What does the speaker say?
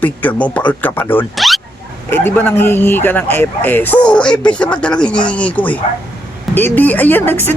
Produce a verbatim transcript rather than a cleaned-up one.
Picture mo, pault ka pa doon. Eh di ba nanghihingi ka ng F S? Oo, F S naman talaga hinihingi ko eh. Eh di, ayan, nag-send.